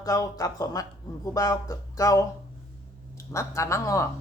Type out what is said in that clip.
เก่ากลับเข้ามาผู้บ่าวเก่า มากลับมาง้อ